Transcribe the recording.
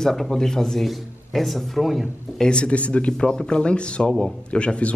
Usar pra poder fazer essa fronha é esse tecido aqui próprio pra lençol, ó. Eu já fiz